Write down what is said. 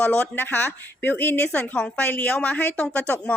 รถนะคะ built-in ในส่วนของไฟเลี้ยวมาให้ตรงกระจกม